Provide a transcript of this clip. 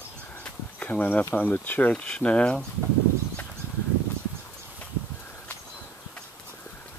Coming up on the church now.